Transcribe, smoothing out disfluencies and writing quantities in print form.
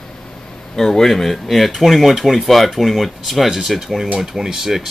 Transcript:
Or wait a minute. Yeah, 2125, 21. Sometimes it said 2126.